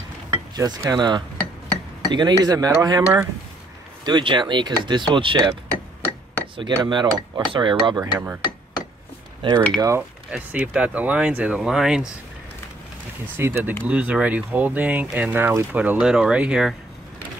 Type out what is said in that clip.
Just kind of, if you're gonna use a metal hammer, do it gently because this will chip. So get a metal, or sorry, a rubber hammer. There we go. Let's see if that aligns. It aligns. You can see that the glue's already holding, and now we put a little right here.